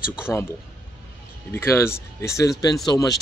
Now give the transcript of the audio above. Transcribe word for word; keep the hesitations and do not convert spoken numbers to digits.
to crumble because they spend so much